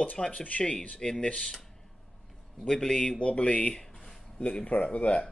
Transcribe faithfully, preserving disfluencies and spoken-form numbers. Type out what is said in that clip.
Types of cheese in this wibbly wobbly looking product. Look at that.